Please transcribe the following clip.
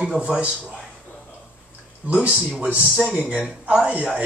The Viceroy. Lucy was singing an ay, ay.